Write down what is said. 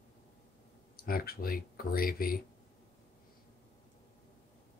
Actually, gravy.